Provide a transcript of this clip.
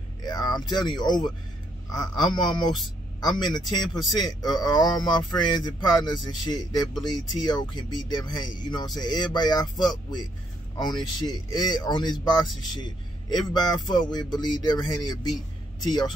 I'm telling you, I'm in the 10% of all my friends and partners and shit that believe Teo can beat Devin Haney. You know what I'm saying? Everybody I fuck with on this shit, on this boxing shit, everybody I fuck with believe Devin Haney will beat Teo.